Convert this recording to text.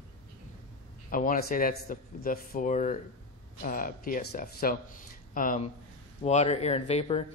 I want to say that's the 4 PSF. So water, air, and vapor.